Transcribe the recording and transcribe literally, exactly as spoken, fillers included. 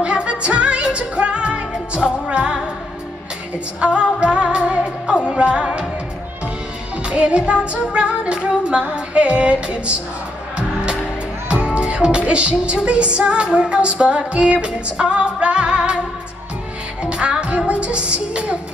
Have the time to cry. It's alright, it's alright, alright. Many thoughts are running through my head. It's alright. Wishing to be somewhere else but here, and it's alright. And I can't wait to see your